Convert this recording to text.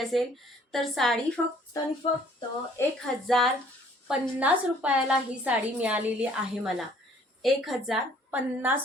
असेल तर साडी फक्त आणि फक्त 1050 रुपयाला ही साडी मिळालेली आहे मला, 1050.